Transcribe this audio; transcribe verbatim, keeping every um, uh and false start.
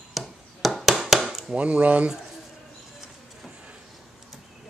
One run.